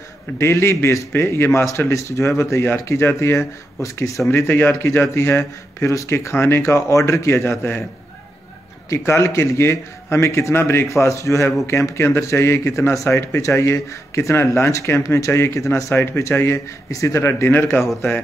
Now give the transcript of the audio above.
Daily base पे ये master list जो है वो तैयार की जाती है, उसकी समरी तैयार की जाती है, फिर उसके खाने का ऑर्डर किया जाता है कि कल के लिए हमें कितना ब्रेकफास्ट जो है वो कैंप के अंदर चाहिए, कितना साइट पे चाहिए, कितना लंच कैंप में चाहिए, कितना साइट पे चाहिए। इसी तरह डिनर का होता है।